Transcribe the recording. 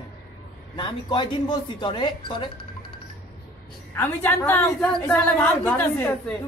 না, আমি কয়দিন বলছি তরে তরে। আমি জানতাম এই শালা ভাব নিতাছে।